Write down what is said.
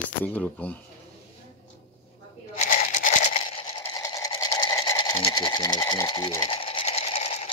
Este grupo tiene que tener como piedra.